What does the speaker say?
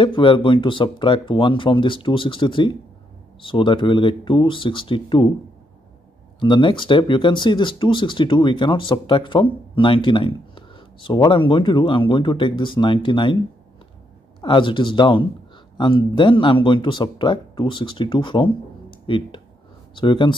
We are going to subtract 1 from this 263, so that we will get 262. In the next step, you can see this 262 we cannot subtract from 99. So what I'm going to do, I'm going to take this 99 as it is down, and then I'm going to subtract 262 from it. So you can